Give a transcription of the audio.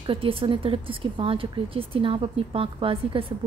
करती असवद ने तड़पते उसके बाल जकड़े। जिस दिन आप अपनी पाकबाजी का सबूत।